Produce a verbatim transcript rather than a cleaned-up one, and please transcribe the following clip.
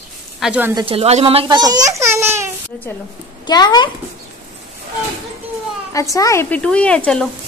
आजो अंदर चलो, आजो मम्मा के पास आओ। चलो क्या है? अच्छा A P to ही है, चलो।